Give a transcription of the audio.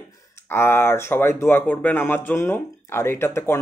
আর সবাই দোয়া করবেন আমার জন্য। আর এটাতে।